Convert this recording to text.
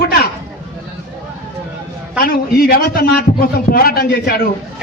తను ఈ వ్యవస్థ మార్పు కోసం పోరాటం చేశాడు.